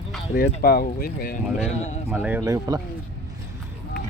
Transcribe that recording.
Riyadh pa ako kuya. Kaya Malayo, malayo-layo pala.